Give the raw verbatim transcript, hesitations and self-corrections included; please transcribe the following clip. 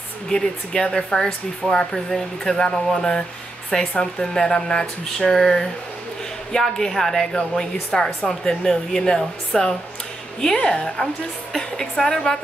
Get it together first before I present it because I don't want to say something that I'm not too sure. Y'all get how that go when you start something new, you know. So yeah, I'm just excited about